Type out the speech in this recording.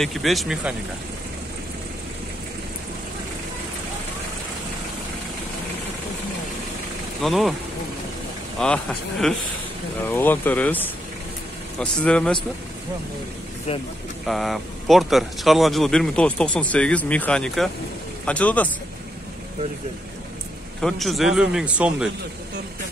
2.5 механика. Ну, улантарыбыз. Сиздер эмеспи? Бизден. Портер, чыгарылган жылы 1998, механика. Канчада атасыз? 450. 450 000 сом дейт.